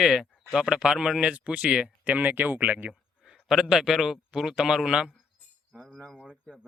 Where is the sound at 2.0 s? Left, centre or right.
Right.